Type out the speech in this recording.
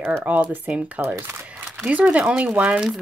Are all the same colors. These were the only ones.